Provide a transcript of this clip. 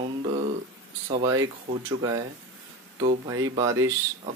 1:15 हो चुका है। तो भाई बारिश अब।